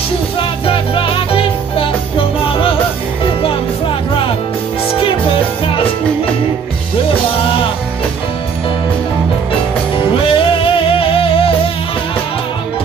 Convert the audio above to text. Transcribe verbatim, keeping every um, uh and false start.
Shoot, fly, drag, fly, get back your mama. Get by me, fly, rock, skip it, Cosby River. Well.